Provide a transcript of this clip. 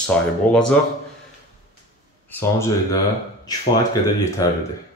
Sahibi olacaq. Sanuzel də kifayət qədər yetərlidir.